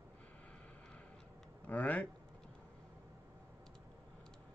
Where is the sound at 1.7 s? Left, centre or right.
Centre.